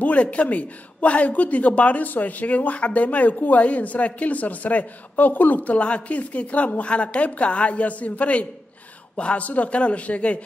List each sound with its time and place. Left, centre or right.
0.0 s speech: left